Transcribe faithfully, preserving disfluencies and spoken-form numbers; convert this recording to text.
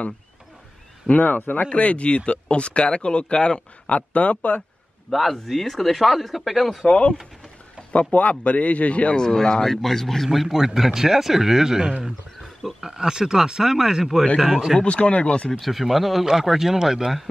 Não, você não acredita. Os caras colocaram a tampa das iscas, deixou as iscas pegando sol pra pôr a breja gelada. Mas, mas, mas, mas, mais importante é a cerveja aí. É. A situação é mais importante. É que eu vou, eu vou buscar um negócio ali pra você filmar, a cordinha não vai dar.